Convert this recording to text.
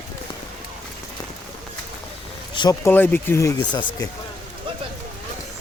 সব কলাই বিক্রি হয়ে গেছে আজকে।